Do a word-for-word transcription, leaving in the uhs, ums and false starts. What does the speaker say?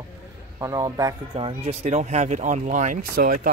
On all Bakugan, just they don't have it online, so I thought.